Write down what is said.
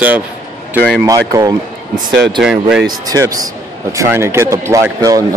Instead of doing Ray's tips of trying to get the black belt in